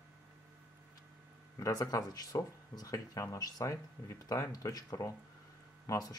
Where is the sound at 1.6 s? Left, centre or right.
Left.